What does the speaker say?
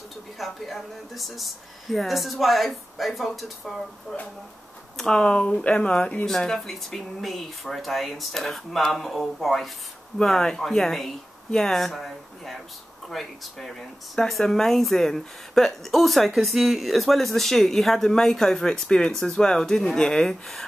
To be happy, and this is why I voted for Emma. Oh, Emma, you It was know. lovely to be me for a day instead of mum or wife. Right, I'm me. Yeah. So, yeah, it was a great experience. That's amazing. But also, because you, as well as the shoot, you had a makeover experience as well, didn't you?